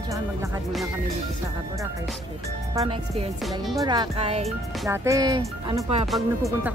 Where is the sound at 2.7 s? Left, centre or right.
Centre.